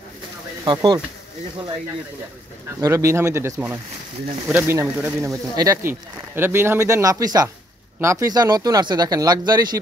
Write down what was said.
হ্যাঁ খোল। ওটা বিন হামিদের ড্রেস মনে হয়, ওটা বিন হামিদ, ওটা বিন হামিদ না। এটা কি? এটা বিন হামিদের নাফিসা, নাফিসা নতুন আসছে দেখেন, লাক্সারি।